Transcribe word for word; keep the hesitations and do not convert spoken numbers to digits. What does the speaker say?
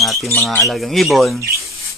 Ating mga alagang ibon.